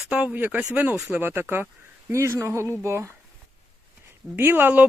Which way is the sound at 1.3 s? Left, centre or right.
Right.